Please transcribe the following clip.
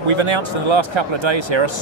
We've announced in the last couple of days here a